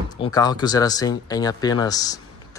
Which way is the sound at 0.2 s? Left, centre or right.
Centre.